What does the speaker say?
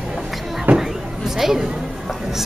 Säger du?